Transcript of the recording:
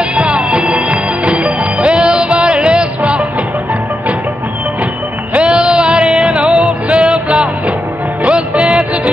Rock. Everybody, let's rock. Everybody in the whole cell block was dancing.